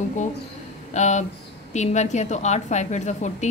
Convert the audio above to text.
को 3 बार किया तो 8, 5 8 40।